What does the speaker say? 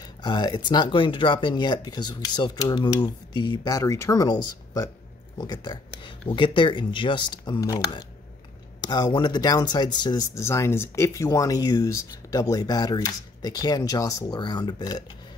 It's not going to drop in yet because we still have to remove the battery terminals, but we'll get there. We'll get there in just a moment. One of the downsides to this design is if you want to use AA batteries, they can jostle around a bit.